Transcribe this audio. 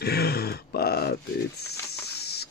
But it's